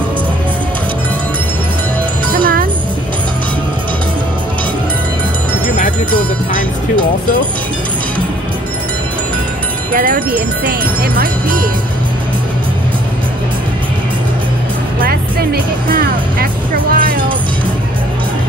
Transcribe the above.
Come on. Could you imagine if it was a times 2 also? Yeah, that would be insane. It might be. Last spin, make it count. Extra wild.